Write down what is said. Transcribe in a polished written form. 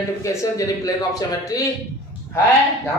Identification यदि plane of symmetry है, जहां।